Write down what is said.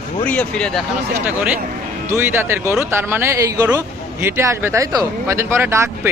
ঘুরিয়ে ফিরে দেখানোর চেষ্টা করি। দুই দাঁতের গরু, তার মানে এই গরু হেঁটে আসবে, তাই তো? কয়দিন পরে ডাকবে।